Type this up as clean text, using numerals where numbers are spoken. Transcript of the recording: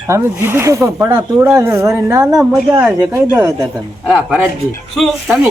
અમે કીધું તો કે પડા તોડાશે વળી ના ના મજા આવે છે, કઈ દો હતા તમે. અલા ભરતજી. શું? તમે?